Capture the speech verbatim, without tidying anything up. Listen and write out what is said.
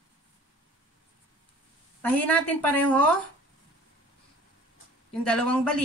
Tahi natin pareho yung dalawang balik.